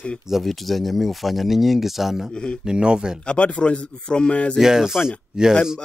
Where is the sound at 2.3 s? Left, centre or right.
Centre.